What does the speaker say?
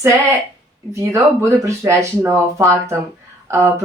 Це відео буде присвячено фактам.